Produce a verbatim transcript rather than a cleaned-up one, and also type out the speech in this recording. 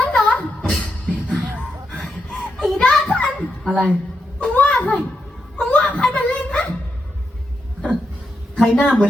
เหรอ ไอ้ด้าฉัน อะไร มึงว่าใครมึงว่าใครเป็นลิงฮะ ใครหน้าเหมือน